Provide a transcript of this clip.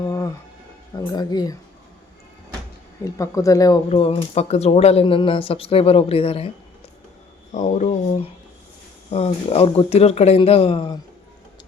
ಹಂಗಾಗಿ ಇಲ್ಲಿ ಪಕ್ಕದಲ್ಲೇ ಒಬ್ಬರು, ಪಕ್ಕದ ರೋಡಲ್ಲೇ ನನ್ನ ಸಬ್ಸ್ಕ್ರೈಬರ್ ಒಬ್ರು ಇದ್ದಾರೆ. ಅವರು ಅವ್ರಿಗೆ ಗೊತ್ತಿರೋರ ಕಡೆಯಿಂದ.